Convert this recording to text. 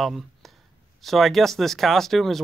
So I guess this costume is